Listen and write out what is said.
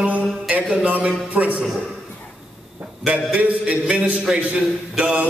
Economic principle that this administration does.